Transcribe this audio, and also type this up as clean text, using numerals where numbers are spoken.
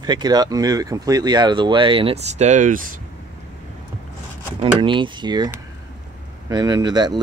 Pick it up and move it completely out of the way, and it stows underneath here, right under that